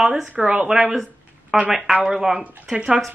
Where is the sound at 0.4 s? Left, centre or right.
Centre.